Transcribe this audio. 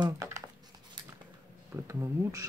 Поэтому лучше.